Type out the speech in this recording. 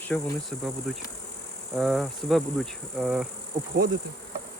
Ще вони себе будуть обходити.